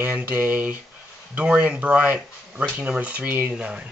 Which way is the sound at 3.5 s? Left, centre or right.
Centre.